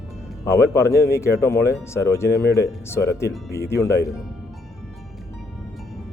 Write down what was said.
അവൻ പറഞ്ഞത് നീ കേട്ടോ മോളെ? സരോജിനിയമ്മയുടെ സ്വരത്തിൽ ഭീതിയുണ്ടായിരുന്നു.